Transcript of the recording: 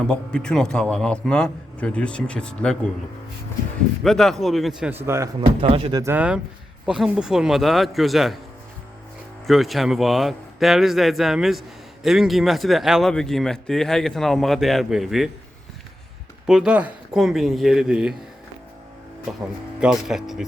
Bax, bütün otaqların altına gördüyünüz kimi keçidlər qoyulub. Və daxil olub evin içərisini daha yaxından tanış edəcəm. Baxın, bu formada gözəl görkəmi var. Dəyərli izləyicilərimiz, evin qiyməti də əla bir qiymətdir. Həqiqətən almağa dəyər bu evi. Burada kombinin yeridir. Baxın, qaz xəttidir.